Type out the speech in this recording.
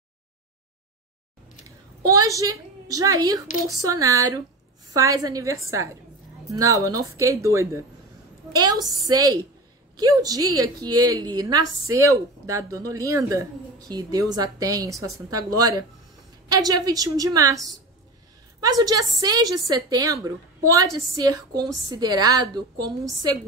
Hoje, Jair Bolsonaro faz aniversário. Não, eu não fiquei doida. Eu sei que o dia que ele nasceu, da Dona Olinda, que Deus a tem em sua santa glória, é dia 21 de março. Mas o dia 6 de setembro pode ser considerado como um segundo.